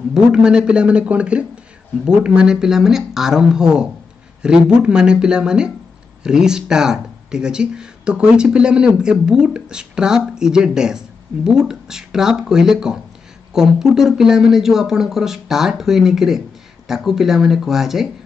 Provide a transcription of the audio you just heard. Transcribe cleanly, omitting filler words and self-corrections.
Boot ମାନେ ପିଲାମାନେ କ'ଣ କିରେ? ବୁଟ୍ ମାନେ ପିଲାମାନେ ଆରମ୍ଭ, ରିବୁଟ୍ ମାନେ ପିଲାମାନେ ରିଷ୍ଟାର୍ଟ। ଠିକ୍ ଅଛି। ତ କହିଛି ପିଲାମାନେ, a bootstrap is a dash. Bootstrap କହିଲେ କ'ଣ? କମ୍ପ୍ୟୁଟର ପିଲାମାନେ ଯେଉଁ ଆପଣଙ୍କର ଷ୍ଟାର୍ଟ ହୁଏନି କିରେ, ତାକୁ ପିଲାମାନେ କୁହାଯାଏ।